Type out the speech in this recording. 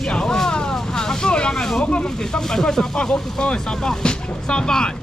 啊，阁有人爱无？我阁问者300块、300块，几包的300，300。